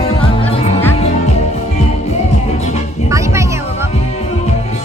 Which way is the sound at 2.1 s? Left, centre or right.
Left.